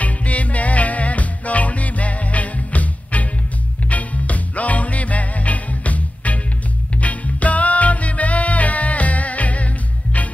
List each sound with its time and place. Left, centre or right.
0.0 s music: left